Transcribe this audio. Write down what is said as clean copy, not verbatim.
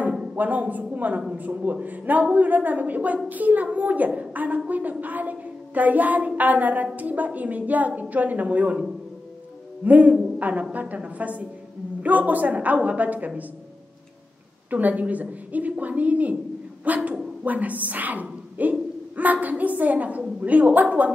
Wanaomsukuma na kumsumbua, na huyu labda amekuja. Kwa hiyo kila mmoja anakwenda pale tayari ana ratiba imejaa kichwani na moyoni. Mungu anapata nafasi ndogo sana au hapati kabisa. Tunajiuliza, hivi kwa nini watu wanasali, eh? Makanisa yanafunguliwa, watu.